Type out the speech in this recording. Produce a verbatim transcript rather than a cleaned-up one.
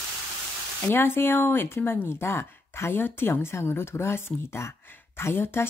안녕하세요, 애틀맘입니다. 다이어트 영상으로 돌아왔습니다. 다이어트.